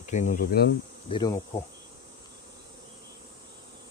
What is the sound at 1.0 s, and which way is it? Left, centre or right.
Insect, centre.